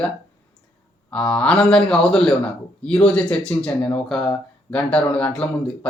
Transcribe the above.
ఆ ఆనందానికి అవధులు లేవు నాకు. ఈరోజే చర్చించాను నేను ఒక గంట 2 గంటల ముందు.